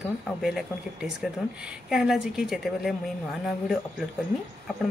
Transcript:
ଆଉ bail ଆଇକନ୍‌କେ press କରିଦଉନ୍। କାଁ ହେଲା ଯେ କି ଯେତେବେଲେ ମୁଇଁ ନୂଆ ନୂଆ ଭିଡ଼ିଓ ଅପଲୋଡ଼ କରମି, ଆପଣ।